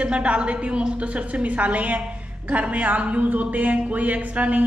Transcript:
अंदर डाल देती हूँ। मुख्तसर से मसाले हैं, घर में आम यूज़ होते हैं, कोई एक्स्ट्रा नहीं।